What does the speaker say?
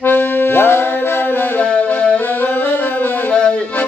Lay lay lay lay lay lay lay lay.